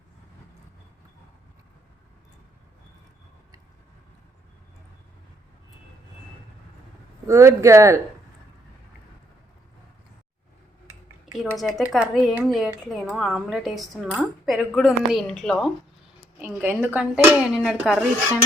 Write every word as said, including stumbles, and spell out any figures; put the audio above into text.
Good girl. ఈరోజైతే curry ఏం చేయట్లేను, omelette వేస్తున్నా. పెరుగు కూడా ఉంది ఇంట్లో. ఇంకా ఎందుకంటే నిన్నటి కర్రీ ఇట్లనే.